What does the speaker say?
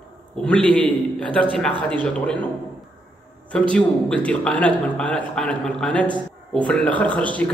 وملي هضرتي مع خديجة طورينو فهمتي، وقلتي القناة من القناة، القناة من القناة، وفي الآخر خرجتي.